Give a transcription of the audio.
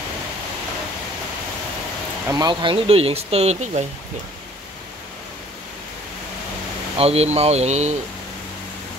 អាមកខាងនេះដូចរៀងស្ទើរបន្តិចបាទនេះឲ្យវាមករៀង។